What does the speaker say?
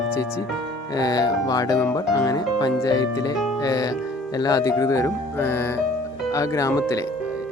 ചേച്ചി, ward member, അങ്ങനെ പഞ്ചായത്തിലെ എല്ലാ അധികൃതരും ആ ഗ്രാമത്തിലെ.